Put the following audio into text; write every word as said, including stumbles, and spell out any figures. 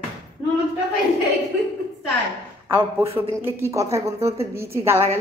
ননদটা তো চাই। আবার পরশু দিনকে কি কথায় বলতে বলতে দিয়েছি গালাগালি।